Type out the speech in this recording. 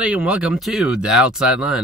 And welcome to The Outside Line.